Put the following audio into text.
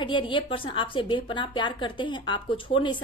Dear, ये person आपसे बेपनाह प्यार करते हैं, आपको छोड़ नहीं।